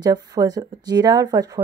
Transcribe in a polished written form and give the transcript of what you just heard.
जब जीरा और पचफोरन।